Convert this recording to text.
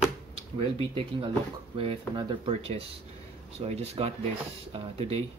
We'll be taking a look with another purchase. So I just got this today.